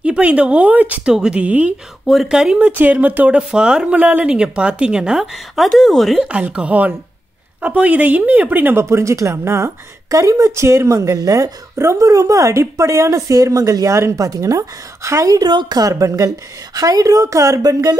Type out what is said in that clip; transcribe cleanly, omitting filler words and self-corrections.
இப்போ இந்த OH தொகுதி ஒரு கரிம சேர்மத்தோட ஃபார்முலாவில் நீங்கள் பார்த்தீங்கன்னா அது ஒரு ஆல்கஹால். அப்போ இதை இன்னும் எப்படி நம்ம புரிஞ்சுக்கலாம்னா, கரிம சேர்மங்களில் ரொம்ப ரொம்ப அடிப்படையான சேர்மங்கள் யாருன்னு பார்த்தீங்கன்னா ஹைட்ரோ கார்பன்கள். ஹைட்ரோ கார்பன்கள்.